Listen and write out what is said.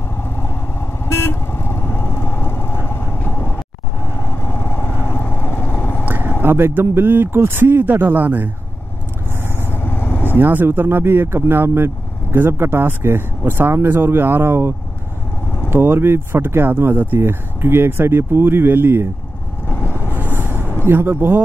अब एकदम बिल्कुल सीधा ढलान है, यहाँ से उतरना भी एक अपने आप में गजब का टास्क है। और सामने से और कोई आ रहा हो तो और भी फटके हाथ में आ जाती है, क्योंकि एक साइड ये पूरी वैली है। यहाँ पे बहुत।